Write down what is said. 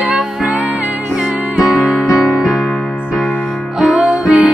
Your friends. Oh, we